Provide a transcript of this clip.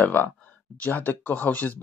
Dziadek kochał się z.